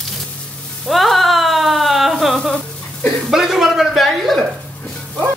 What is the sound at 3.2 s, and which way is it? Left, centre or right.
Speech, centre.